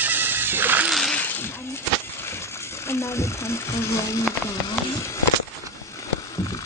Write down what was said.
Another 10 for rolling down.